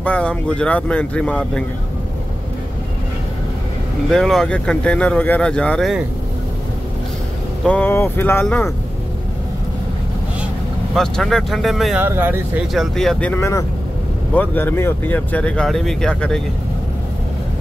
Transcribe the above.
बाद हम गुजरात में एंट्री मार देंगे। देख लो आगे कंटेनर वगैरह जा रहे हैं। तो फिलहाल ना बस ठंडे ठंडे में यार गाड़ी सही चलती है, दिन में ना बहुत गर्मी होती है, बेचारी गाड़ी भी क्या करेगी।